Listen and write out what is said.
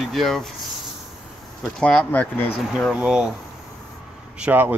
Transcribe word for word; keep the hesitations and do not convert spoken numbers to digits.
Give the clamp mechanism here a little shot with.